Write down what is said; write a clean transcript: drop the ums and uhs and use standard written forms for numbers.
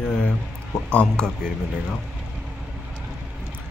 जो है वो आम का पेड़ मिलेगा।